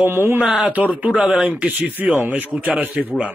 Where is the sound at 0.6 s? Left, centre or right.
Right.